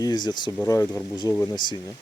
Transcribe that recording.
Їздять, собирають гарбузове насіння.